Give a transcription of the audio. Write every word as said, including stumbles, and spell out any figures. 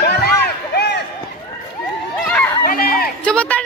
Cepetan.